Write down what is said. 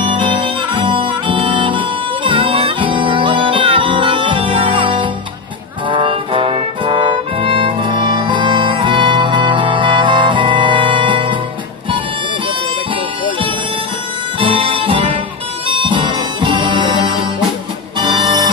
(no speech)